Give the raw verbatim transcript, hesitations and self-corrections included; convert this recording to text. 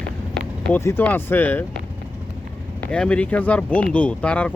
কথিত আছে, আমেরিকা যার বন্ধু তার আর।